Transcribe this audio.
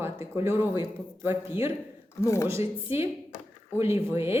Кольоровий папір, ножиці, олівець.